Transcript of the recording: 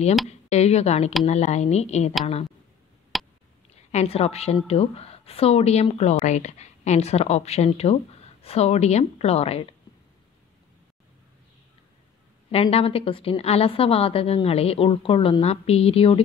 7 കാണിക്കുന്ന ലായനി ഏതാണ്? Answer option 2 sodium chloride. Answer option 2 sodium chloride. രണ്ടാമത്തെ ക്വസ്റ്റ്യൻ, അലസവാതകങ്ങളെ ഉൾക്കൊള്ളുന്ന പീരിയോഡിക്